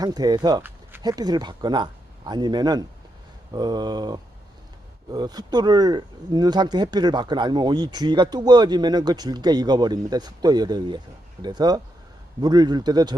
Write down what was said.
상태에서 햇빛을 받거나 아니면은 습도를 있는 상태 햇빛을 받거나 아니면 이 주위가 뜨거워지면은 그 줄기가 익어버립니다. 습도열에 의해서. 그래서 물을 줄 때도.